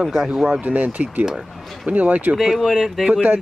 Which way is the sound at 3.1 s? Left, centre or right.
Right.